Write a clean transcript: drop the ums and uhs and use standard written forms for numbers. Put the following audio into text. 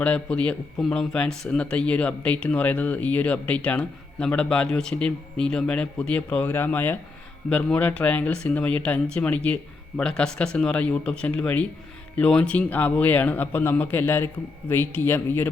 നമ്മുടെ പുതിയ ഉപ്പും മുളകും ഫാൻസ് ഇന്നത്തെ ഈ ഒരു അപ്ഡേറ്റ് എന്ന് പറയുന്നത് ഈ ഒരു അപ്ഡേറ്റ് ആണ്. നമ്മുടെ ബാലുവച്ചന്റെയും നീലുമ്മയുടെയും പുതിയ പ്രോഗ്രാമായ ബെർമൂഡ ട്രയാങ്കിൾസ് ഇന്ന് വൈകിട്ട് 5 മണിക്ക് നമ്മുടെ കസ്കസ് എന്ന് പറയുന്ന യൂട്യൂബ് ചാനൽ വഴി ലോഞ്ചിങ് ആവുകയാണ്. അപ്പോൾ നമുക്ക് എല്ലാവർക്കും വെയിറ്റ് ചെയ്യാം. ഈ ഒരു